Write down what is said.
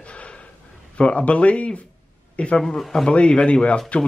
But I believe, I believe anyway, I've double